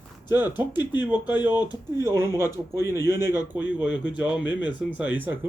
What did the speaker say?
자, 토끼띠 볼까요? 토끼띠 오늘 뭐가 좀 꼬이네. 연애가 꼬이고요. 그죠? 매매 성사 이사.